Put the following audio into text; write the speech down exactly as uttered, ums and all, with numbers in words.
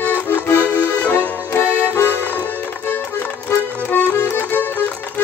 (no speech)